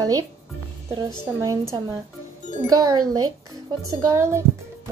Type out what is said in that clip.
Lip, terus tambahin sama garlic. What's the garlic?